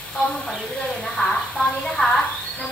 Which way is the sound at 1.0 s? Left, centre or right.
Centre.